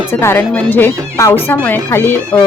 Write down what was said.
याचं कारण म्हणजे पावसामुळे खाली.